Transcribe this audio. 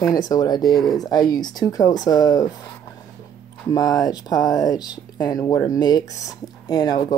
Painted. So what I did is I used 2 coats of Mod Podge and water mix, and I would go